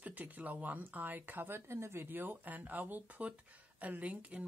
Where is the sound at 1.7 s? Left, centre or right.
Right.